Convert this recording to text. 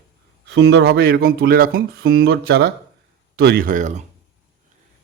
সুন্দরভাবে এরকম তুলে রাখুন, সুন্দর চারা তৈরি হয়ে গেল।